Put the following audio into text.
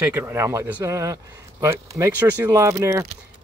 Shaking right now. I'm like this, but make sure she's alive in there.